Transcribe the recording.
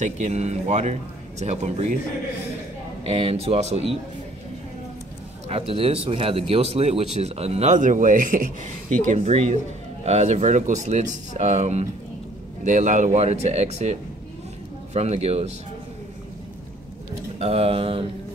Take in water to help him breathe and to also eat. After this, we have the gill slit, which is another way he can breathe. The vertical slits, they allow the water to exit from the gills.